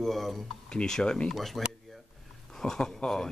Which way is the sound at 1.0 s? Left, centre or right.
Left.